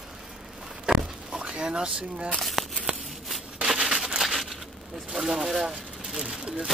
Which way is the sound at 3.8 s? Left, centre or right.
Right.